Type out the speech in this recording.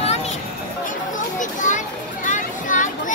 Mommy, and Sophie got chocolate.